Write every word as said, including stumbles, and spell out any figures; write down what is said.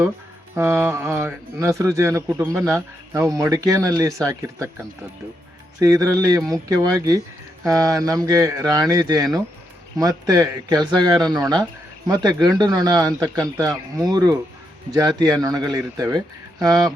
ಆ, ಆ, ನಸರು ಜೇನು ಕುಟುಂಬನ ನಾವು ಮಡಿಕೆಯಲ್ಲಿ ಸಾಕಿರ್ತಕ್ಕಂಥದ್ದು. ಸೊ ಇದರಲ್ಲಿ ಮುಖ್ಯವಾಗಿ ನಮಗೆ ರಾಣಿ ಜೇನು ಮತ್ತು ಕೆಲಸಗಾರ ನೊಣ ಮತ್ತು ಗಂಡು ನೊಣ ಅಂತಕ್ಕಂಥ ಮೂರು ಜಾತಿಯ ನೊಣಗಳಿರ್ತವೆ. ಆ,